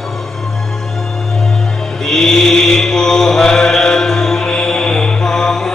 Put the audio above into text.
दीप हर.